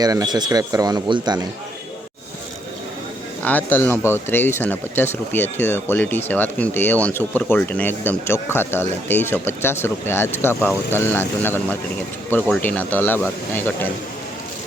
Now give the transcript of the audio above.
અને સબસ્ક્રાઈબ કરવાનું ભૂલતા નહીં. આ તલનો ભાવ 2350 રૂપિયા થયો. ક્વોલિટી છે વાત કરીએ તો A1 super ક્વોલિટીના એકદમ ચોખ્ખા તલ છે. 2350 રૂપિયા આજકા ભાવ તલના જુનાગઢ માર્કેટિંગ. સુપર ક્વોલિટીના તલ આ, બાકી કાંઈ ઘટે નહીં.